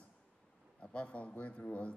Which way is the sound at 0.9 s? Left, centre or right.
Left.